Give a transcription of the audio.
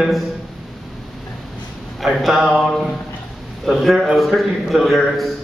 I found the lyric, I was searching for the lyrics.